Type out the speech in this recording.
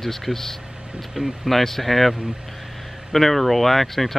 Just because it's been nice to have and been able to relax anytime.